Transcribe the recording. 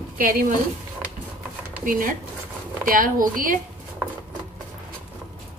कैरीमल peanut तैयार हो गई है।